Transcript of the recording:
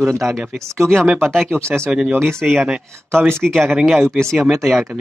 तुरंत आ गया फिक्स, क्योंकि हमें पता है कि उपसह संयोजन यौगिक से ही आना है, तो हम इसकी क्या करेंगे, IUPAC हमें तैयार करनी।